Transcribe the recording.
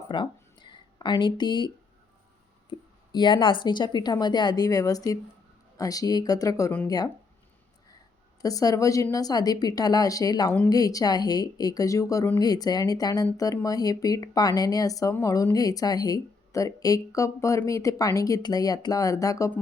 वापरा आणि ती या नाचणीच्या पिठामध्ये आधी व्यवस्थित अशी एकत्र करून घ्या. तर सर्व जिन्नस आधी पिठाला असे लावून घ्यायचे आहे, एकजीव करून घ्यायचं आहे आणि त्यानंतर मग हे पीठ पाण्याने असं मळून घ्यायचं आहे. तर 1 कपभर मी इथे पाणी घेतलं, यातला अर्धा कप.